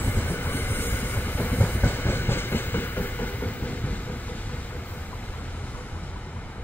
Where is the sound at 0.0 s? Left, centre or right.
Left.